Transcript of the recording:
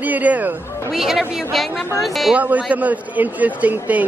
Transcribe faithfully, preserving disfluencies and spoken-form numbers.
Do you do? We interview gang members. What was the most interesting thing?